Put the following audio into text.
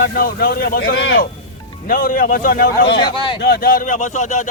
9, 9 રૂપિયા 209, 9 રૂપિયા 209, 9, 10, 10 રૂપિયા 210.